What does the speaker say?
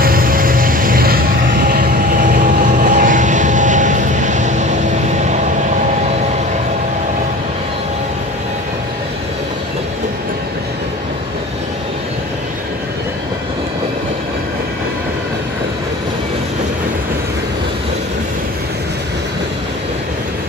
(no speech)